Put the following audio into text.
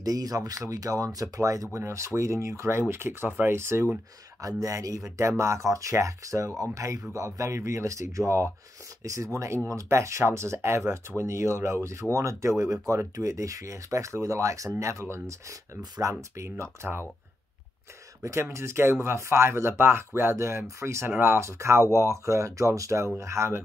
These, obviously, we go on to play the winner of Sweden, Ukraine, which kicks off very soon, and then either Denmark or Czech. So on paper, we've got a very realistic draw. This is one of England's best chances ever to win the Euros. If we want to do it, we've got to do it this year, especially with the likes of Netherlands and France being knocked out. We came into this game with a five at the back. We had three centre-halves of Kyle Walker, John Stones and Harry.